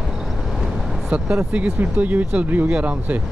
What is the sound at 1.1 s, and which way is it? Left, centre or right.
Speech, right.